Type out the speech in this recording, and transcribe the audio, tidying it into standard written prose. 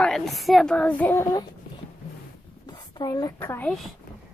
Ајде сега да земеме, да ставиме каиш.